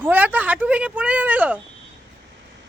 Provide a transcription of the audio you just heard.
ঘোড়া তো হাঁটু ভেঙে পড়ে যাবে গো।